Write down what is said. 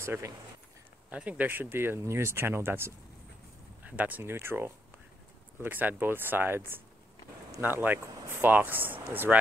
Serving. I think there should be a news channel that's neutral, looks at both sides, not like Fox is right.